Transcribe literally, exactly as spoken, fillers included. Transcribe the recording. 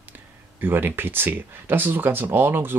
über den P C. Das ist so ganz in Ordnung. So.